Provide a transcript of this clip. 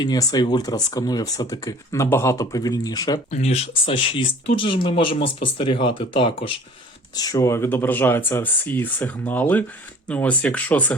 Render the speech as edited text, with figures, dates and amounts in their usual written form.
SA Ultra сканує все-таки набагато повільніше, ніж SA6. Тут же ж ми можемо спостерігати також, що відображаються всі сигнали. Ось якщо